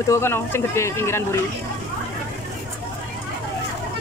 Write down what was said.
Tuh kono sing gede pinggiran buri.